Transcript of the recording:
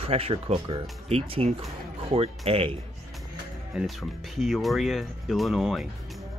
Pressure cooker, 18 quart A, and it's from Peoria, Illinois.